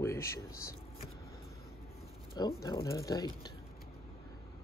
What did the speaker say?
Wishes. Oh, that one had a date.